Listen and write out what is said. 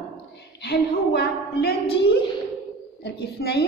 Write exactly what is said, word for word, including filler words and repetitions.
هل هو lundi الاثنين؟